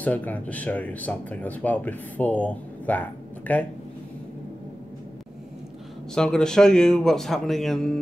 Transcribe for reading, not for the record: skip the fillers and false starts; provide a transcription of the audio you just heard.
Also going to show you something as well before that, okay? So I'm going to show you what's happening in